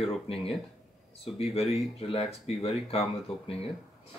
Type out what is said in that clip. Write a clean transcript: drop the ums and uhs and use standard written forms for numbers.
You're opening it, so be very relaxed, be very calm with opening it.